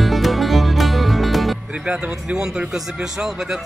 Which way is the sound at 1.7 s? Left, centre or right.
Centre.